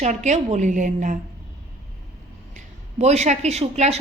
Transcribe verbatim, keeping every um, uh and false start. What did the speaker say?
ঈশ্বরকেও বলিলেন না। বৈশাখী শুক্লা।